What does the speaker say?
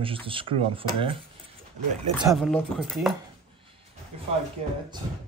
Just a screw on for there. Let's have a look quickly. If I get